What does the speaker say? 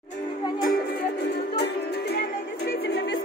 Конечно, все это не утопия, и Вселенная действительно.